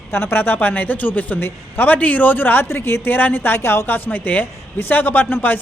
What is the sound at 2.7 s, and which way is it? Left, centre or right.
A man's voice, left.